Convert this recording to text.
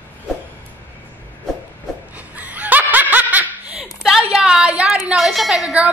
So you all already know it's your favorite girl,